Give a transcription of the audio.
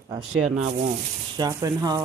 I shall not want. Shopping haul.